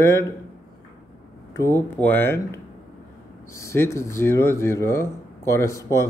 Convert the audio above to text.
2.600 corresponds.